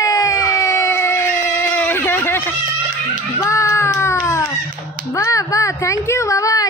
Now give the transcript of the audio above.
বাহ বাহ বাহ, thank you বাবা।